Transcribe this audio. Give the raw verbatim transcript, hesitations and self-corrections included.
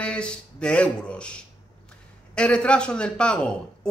De euros. El retraso en el pago.